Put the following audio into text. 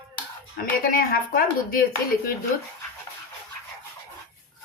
আমি এখানে half cup দুধ দিয়েছি, লিকুইড দুধ।